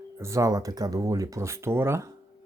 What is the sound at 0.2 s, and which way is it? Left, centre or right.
Speech, right.